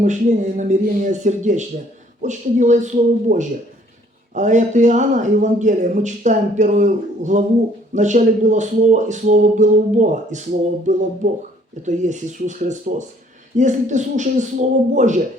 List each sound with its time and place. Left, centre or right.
0.0 s speech: right
11.9 s speech: right